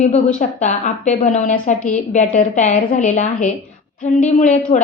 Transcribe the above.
तुम्ही बघू शकता, आप्पे बनवण्यासाठी बॅटर तयार झालेला आहे. थंडीमुळे थोडा.